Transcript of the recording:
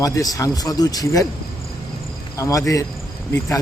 আমাদের সাংসদও ছিলেন, আমাদের নেতা।